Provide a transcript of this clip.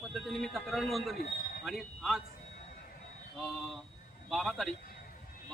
पद्धतीने मी तक्रार नोंदवली आणि आज 12 तारीख.